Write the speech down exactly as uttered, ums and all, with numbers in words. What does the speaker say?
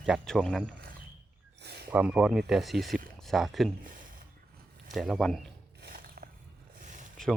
จัดช่วงนั้น ความร้อนมีแต่ สี่สิบ องศาขึ้น แต่ละวัน ช่วง